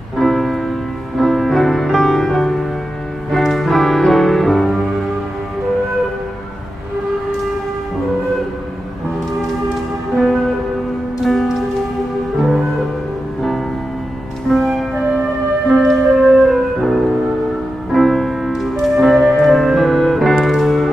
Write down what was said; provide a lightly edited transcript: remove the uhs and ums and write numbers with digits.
(no speech)